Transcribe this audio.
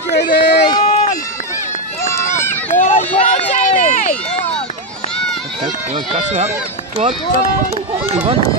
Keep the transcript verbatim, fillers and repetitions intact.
Jamie! Go on, Jamie! That's good. Go on, catch it up. Go on. Yvonne.